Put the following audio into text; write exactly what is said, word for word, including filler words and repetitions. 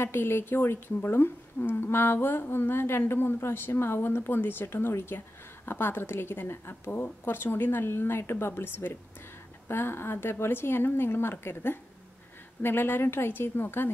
ചട്ടിയിലേക്ക് ഒഴിക്കുമ്പോഴും മാവ് ഒന്ന് രണ്ട് മൂന്ന് പ്രാവശ്യം മാവ് ഒന്ന് പൊന്തിച്ചിട്ടൊന്ന് ഒഴിക്കുക ആ പാത്രത്തിലേക്ക് തന്നെ. അപ്പോൾ കുറച്ചും കൂടി നന്നായിട്ട് ബബിൾസ് വരും. അപ്പോൾ അതേപോലെ ചെയ്യാനും നിങ്ങൾ മറക്കരുത്. നിങ്ങളെല്ലാവരും ട്രൈ ചെയ്ത് നോക്കുക.